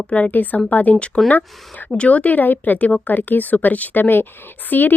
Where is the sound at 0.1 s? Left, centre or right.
Left.